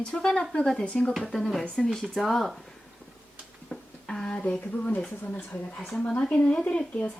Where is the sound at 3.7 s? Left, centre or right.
Centre; by 5.0 s left.